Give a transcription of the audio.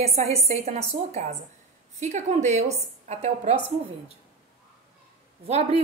Essa receita na sua casa. Fica com Deus, até o próximo vídeo. Vou abrir.